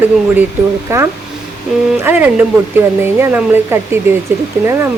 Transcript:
കടുകും കൂടി ഇട്ട് കൊടുക്കാം. അത് രണ്ടും പൊട്ടി വന്നു കഴിഞ്ഞാൽ നമ്മൾ കട്ട് ചെയ്ത് വെച്ചിരിക്കുന്ന.